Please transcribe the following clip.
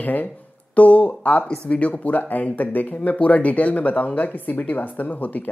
हैं तो आप इस वीडियो को पूरा एंड तक देखें। मैं पूरा डिटेल में बताऊंगा कि सीबीटी वास्तव में होती क्या।